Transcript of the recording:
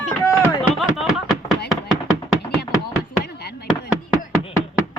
เลย ต่อครับต่อครับ สวยสวยไอเนี่ยบอกว่าสวยเหมือนกันใบเฟิร์น